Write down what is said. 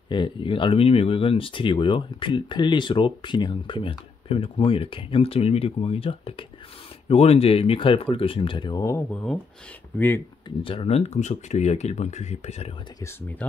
예, 이건 알루미늄이고 이건 스틸이고요. Pellet으로 pinning한 표면에 구멍이 이렇게 0.1mm 구멍이죠. 이렇게. 요거는 이제 미카엘 폴 교수님 자료고요. 위에 자료는 금속 필요 이야기 일본 교육협회 자료가 되겠습니다.